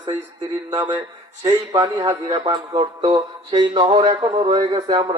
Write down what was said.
স্ত্রীর নামে, সেই পানি হাজিরা পান করত, সেই নহর এখনো রয়ে গেছে। আমরা।